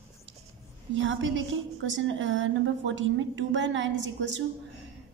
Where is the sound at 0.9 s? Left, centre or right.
Right.